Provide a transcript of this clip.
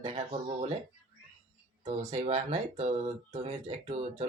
দেখা করব বলে, তো সেই বাহানায় তো তুমি একটু।